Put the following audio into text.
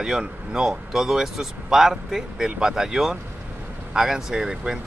No, todo esto es parte del batallón. Háganse de cuenta.